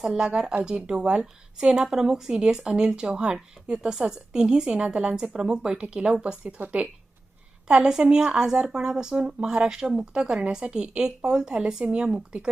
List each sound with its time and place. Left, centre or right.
0.2 s a woman's voice: right
7.7 s a woman's voice: centre